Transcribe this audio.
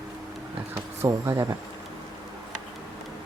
นะครับทรงก็จะแบบ